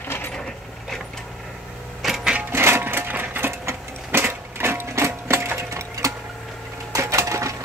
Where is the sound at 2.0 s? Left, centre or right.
Centre.